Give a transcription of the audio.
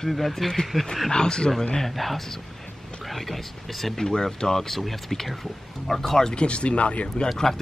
The house is over there. The house is over there. All right, guys, it said beware of dogs, so we have to be careful. Our cars, we can't just leave them out here. We got to crack the